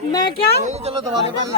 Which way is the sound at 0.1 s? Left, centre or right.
Centre.